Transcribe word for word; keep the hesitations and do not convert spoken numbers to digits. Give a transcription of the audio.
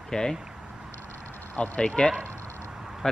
Okay. I'll take it.